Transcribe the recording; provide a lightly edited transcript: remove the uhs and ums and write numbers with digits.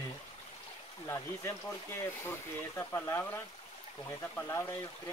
La dicen porque esa palabra, con esa palabra ellos creen.